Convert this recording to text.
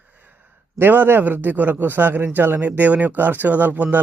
దేవాలయ అభివృద్ధి కొరకు సహకరించాలని, దేవుని యొక్క ఆశీర్వాదాలు పొందాలి.